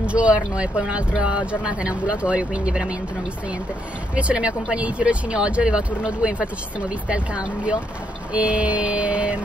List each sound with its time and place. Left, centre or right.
0.0 s speech: centre
4.1 s speech: centre